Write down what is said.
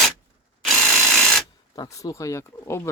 Так, слухай, як.